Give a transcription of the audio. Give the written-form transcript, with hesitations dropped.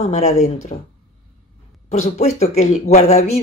Mar adentro. Por supuesto que el guardavidas